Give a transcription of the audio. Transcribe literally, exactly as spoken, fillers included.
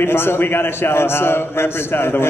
And so, we got a shallow Hal so, reference out of the way.